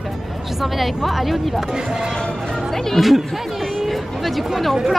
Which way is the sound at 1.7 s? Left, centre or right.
Right.